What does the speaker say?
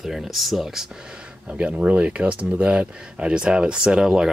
There, and it sucks. I've gotten really accustomed to that. I just have it set up like